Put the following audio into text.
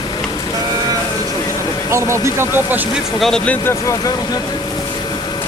Allemaal die kant op alsjeblieft. We gaan het lint even wat verder zetten.